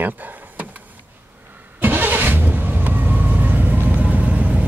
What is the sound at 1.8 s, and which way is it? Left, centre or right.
Vehicle, right.